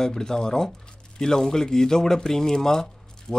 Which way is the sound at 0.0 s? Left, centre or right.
Centre.